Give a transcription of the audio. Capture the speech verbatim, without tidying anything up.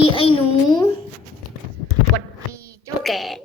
ไอ้หนู หวัดดีเจ้าแก่